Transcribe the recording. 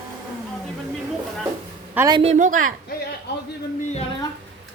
เอาที่มันมีมุกอะนะ อะไรมีมุกอ่ะ เอ้ยเอาที่มันมีอะไรนะ